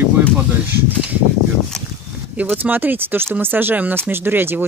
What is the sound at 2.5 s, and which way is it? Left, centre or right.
Speech, right.